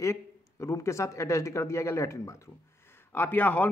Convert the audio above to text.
एक रूम के साथ अटैच्ड कर दिया गया लैट्रिन बाथरूम। आप यहाँ हॉल।